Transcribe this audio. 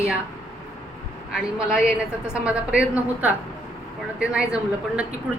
या. आणि मला येण्याचा तसा माझा प्रयत्न होता, पण ते नाही जमलं. पण नक्की पुढच्या.